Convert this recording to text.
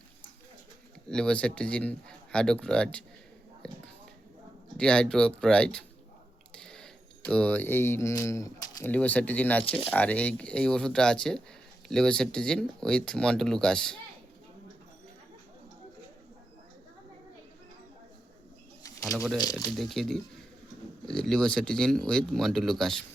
Levocetirizine hydrochloride dihydrochloride. তো এই levocetirizine আছে। আর এই ওষুধটা আছে levocetirizine with montelukast. ভালো করে একটু দেখিয়ে দিই, levocetirizine with montelukast.